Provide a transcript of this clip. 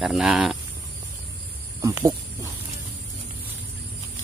Karena empuk.